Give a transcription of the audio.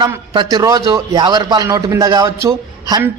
ప్రతిరోజు 50 రూపాయల నోటు మీద కావచ్చు, హంపి.